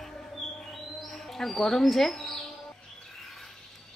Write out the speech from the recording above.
আর গরম যে।